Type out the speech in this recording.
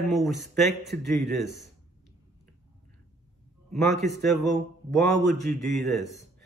More respect to do this. Marcus Devereaux, why would you do this?